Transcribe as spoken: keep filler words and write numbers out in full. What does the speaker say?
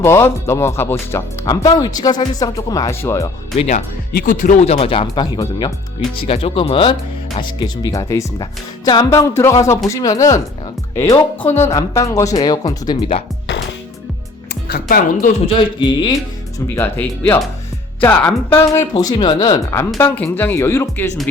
한번 넘어가 보시죠. 안방 위치가 사실상 조금 아쉬워요. 왜냐? 입구 들어오자마자 안방이거든요. 위치가 조금은 아쉽게 준비가 되어 있습니다. 자, 안방 들어가서 보시면은 에어컨은 안방 거실 에어컨 두 대입니다. 각방 온도 조절기 준비가 되어 있고요. 자, 안방을 보시면은 안방 굉장히 여유롭게 준비.